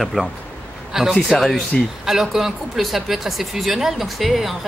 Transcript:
Plante. Donc si ça réussit. Alors qu'un couple, ça peut être assez fusionnel, donc c'est en